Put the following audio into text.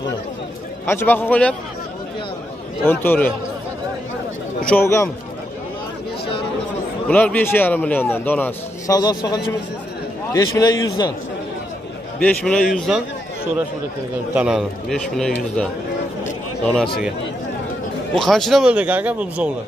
Buni. Qancha baho qo'ylyapti? 14. Uchovgami? Bular 5,5 milliondan donasi. Savdosi qancha? 5 million 100 dan. 5 million 100 dan so'rash bo'layotgan ekan tanani. 5 million 100 dan donasiga. Bu qanchadan bo'ldi aka bu buzovlar?